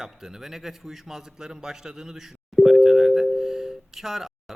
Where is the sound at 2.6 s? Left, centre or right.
Centre.